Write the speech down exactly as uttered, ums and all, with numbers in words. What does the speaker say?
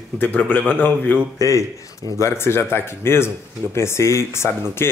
Não tem problema não, viu? Ei, agora que você já tá aqui mesmo, eu pensei, sabe no quê?